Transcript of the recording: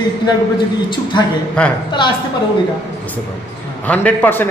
কেনার উপরে যদি ইচ্ছুক থাকে, তাহলে আসতে পারে উনিরা। বুঝতে পারলাম, 100%।